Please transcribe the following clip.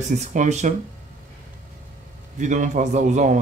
Hepsini sıkmamışım. Videomun fazla uzamaması.